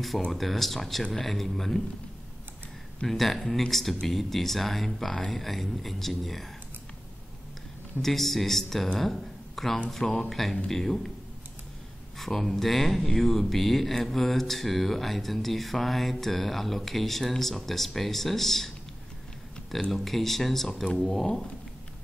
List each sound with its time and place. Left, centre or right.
0.3 s speech: centre
3.1 s speech: centre
8.0 s a man's voice: centre
12.2 s speech: centre
19.9 s speech: centre